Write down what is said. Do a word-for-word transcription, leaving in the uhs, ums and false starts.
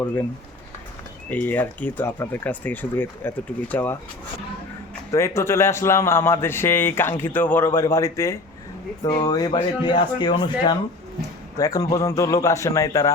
করবেন, এই আর কি। তো আপনাদের কাছ থেকে শুধু এত- এতটুকুই চাওয়া। তো এই তো চলে আসলাম আমাদের সেই কাঙ্ক্ষিত বড় বাড়ি বাড়িতে। তো এই বাড়িতে আজকে অনুষ্ঠান, তো এখন পর্যন্ত লোক আসে নাই, তারা।